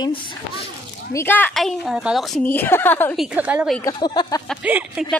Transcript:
Mika! Ay, kala ko si Mika. Mika, kala ko ikaw.